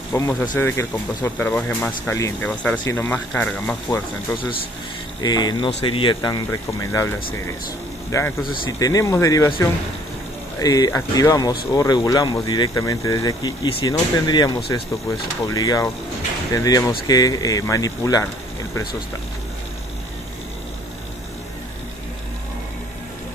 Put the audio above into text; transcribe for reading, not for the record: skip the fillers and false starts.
Vamos a hacer que el compresor trabaje más caliente, va a estar haciendo más carga, más fuerza, entonces no sería tan recomendable hacer eso, ¿ya? Entonces si tenemos derivación, activamos o regulamos directamente desde aquí, y si no tendríamos esto, pues obligado tendríamos que manipular el presostato.